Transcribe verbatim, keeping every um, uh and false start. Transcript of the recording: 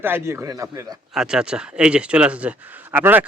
Idea করেন আপনারা। আচ্ছা আচ্ছা, এই যে চলে আসছে আপনারা।